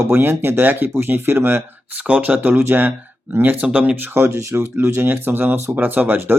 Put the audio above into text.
Obojętnie do jakiej później firmy wskoczę, to ludzie nie chcą do mnie przychodzić, ludzie nie chcą ze mną współpracować. Do